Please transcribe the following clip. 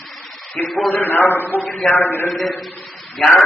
இப்போது நாம் கூட்டு தியானம் இருந்து தியானம்.